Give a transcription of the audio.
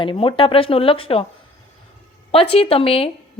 મોટા પ્રશ્નો લખશો પછી તમે.